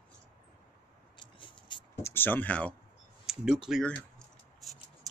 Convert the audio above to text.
Somehow, nuclear.